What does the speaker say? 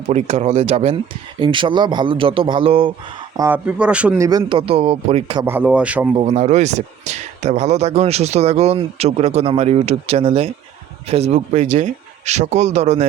পরীক্ষার হলে যাবেন। ইনশাল্লাহ ভালো, যত ভালো প্রিপারেশন নেবেন তত পরীক্ষা ভালো হওয়ার সম্ভাবনা রয়েছে। তাই ভালো থাকুন, সুস্থ থাকুন, চোখ রাখুন আমার ইউটিউব চ্যানেলে, ফেসবুক পেজে সকল ধরনের।